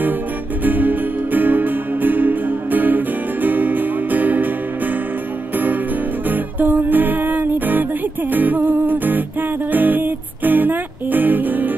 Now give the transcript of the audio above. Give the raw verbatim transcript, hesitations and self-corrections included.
どんなに叩いてもたどり着けない。